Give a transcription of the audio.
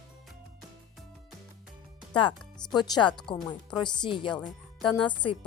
Так, спочатку ми просіяли та насипали.